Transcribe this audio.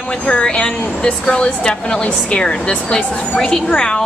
With her, and this girl is definitely scared. This place is freaking her out.